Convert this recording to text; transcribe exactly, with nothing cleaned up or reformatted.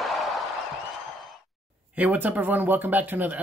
Hey, what's up, everyone? Welcome back to another